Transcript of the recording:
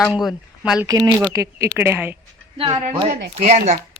सांगून मालकीन ही बघ इकडे आहे. हे आणजा.